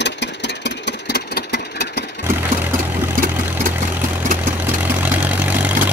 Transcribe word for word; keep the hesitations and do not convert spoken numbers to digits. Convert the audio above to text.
(no speech)